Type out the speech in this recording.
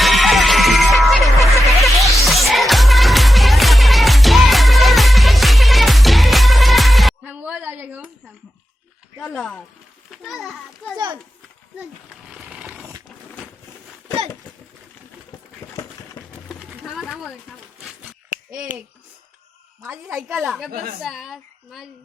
थांब, वर जाऊया घेऊन, थांब. चला. चल चल. थांबा, थांबा, थांबा. एक माझी सायकल हा. गप्प बसा. माझी.